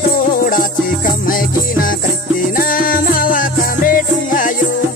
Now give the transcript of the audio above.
तोड़ाची कमाई कीना करितीना मावा कामरे टुंगायो।